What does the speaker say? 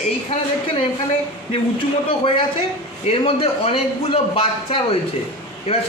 এইখানে দেখছেন, এখানে যে উঁচু মতো হয়ে আছে, এর মধ্যে অনেকগুলো বাচ্চা রয়েছে। এবার।